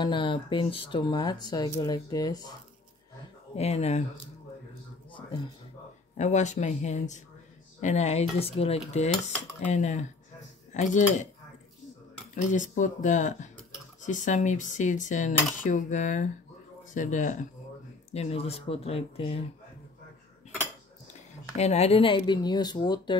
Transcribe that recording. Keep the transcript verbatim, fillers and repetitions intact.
Wanna pinch too much, so I go like this, and uh, I wash my hands, and I just go like this, and uh, I just I just put the sesame seeds and uh, sugar, so that you know, just put right there. And I didn't even use water.